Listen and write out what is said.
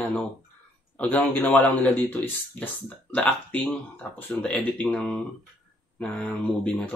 No. Ang ginawa lang nila dito is just the acting, tapos yung the editing ng movie na to.